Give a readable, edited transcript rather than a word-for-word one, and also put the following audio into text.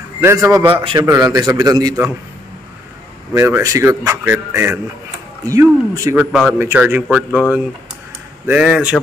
Then sa baba, syempre wala tayong sabitan dito. May secret pocket. Ayan. You! Secret pocket. May charging port doon. Then, syempre,